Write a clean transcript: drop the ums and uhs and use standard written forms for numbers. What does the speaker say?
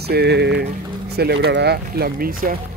Se celebrará la misa.